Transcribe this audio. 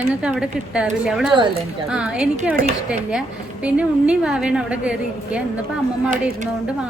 ഞങ്ങൾക്ക് അവിടെ കിട്ടാറില്ല. അവള് എനിക്ക് അവിടെ ഇഷ്ടമില്ല. പിന്നെ ഉണ്ണി വാവേണ് അവിടെ കയറി ഇരിക്കുക. ഇന്നിപ്പോൾ അമ്മമ്മ അവിടെ ഇരുന്നുകൊണ്ട്.